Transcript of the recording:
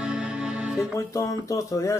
Si es muy tonto, soy.